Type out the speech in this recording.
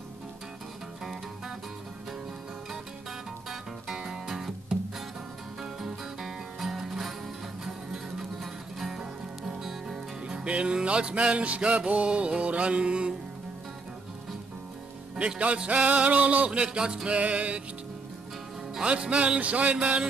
Ich bin als Mensch geboren, nicht als Herr und auch nicht als Knecht, als Mensch ein Mensch.